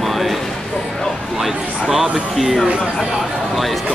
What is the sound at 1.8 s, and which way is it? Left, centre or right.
Speech, centre.